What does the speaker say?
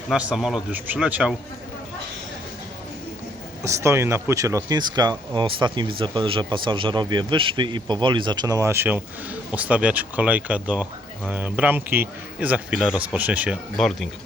Nasz samolot już przyleciał. Stoi na płycie lotniska. Ostatni widzę, że pasażerowie wyszli i powoli zaczynała się ustawiać kolejka do bramki i za chwilę rozpocznie się boarding.